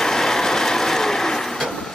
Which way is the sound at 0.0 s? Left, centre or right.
Centre.